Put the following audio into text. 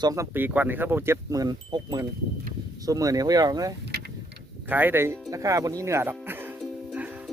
2-3 ปีก่อนนี่ครับผม 70,000 60,000 ซุมื้อนี้พี่น้องเอ้ย ขายได้ราคาบ่หนีเนื้อดอก